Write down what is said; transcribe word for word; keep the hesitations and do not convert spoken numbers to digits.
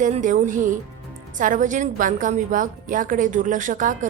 देऊनही सार्वजनिक बांधकाम विभाग याकडे दुर्लक्ष का?